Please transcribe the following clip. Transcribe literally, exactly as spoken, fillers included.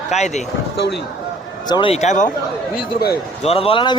काय ते? चवळी. चवळी काय भाव? वीस रुपये. जोरात बोला ना.